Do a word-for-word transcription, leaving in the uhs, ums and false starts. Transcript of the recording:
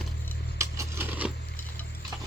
(no speech)